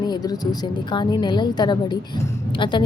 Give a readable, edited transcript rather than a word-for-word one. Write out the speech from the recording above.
ఎదురుచూసింది. కానీ నెలల తరబడి అతని.